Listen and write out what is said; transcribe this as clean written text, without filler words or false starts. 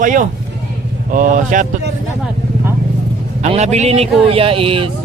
Kayo. Oh, shout Ang nabili ni Kuya is